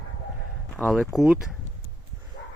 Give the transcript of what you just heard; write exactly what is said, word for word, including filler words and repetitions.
Але кут.